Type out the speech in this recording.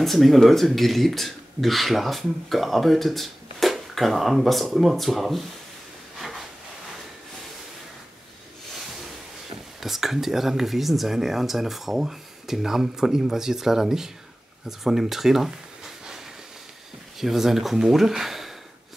Ganze Menge Leute gelebt, geschlafen, gearbeitet, keine Ahnung, was auch immer zu haben. Das könnte er dann gewesen sein, er und seine Frau. Den Namen von ihm weiß ich jetzt leider nicht. Also von dem Trainer. Hier war seine Kommode.